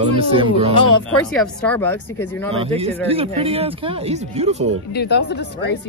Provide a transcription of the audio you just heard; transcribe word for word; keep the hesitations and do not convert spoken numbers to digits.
Let me see him grown. Oh, of course you have Starbucks because you're not addicted Uh, he's, he's a or anything. pretty ass cat. He's beautiful. Dude, that was a disgrace.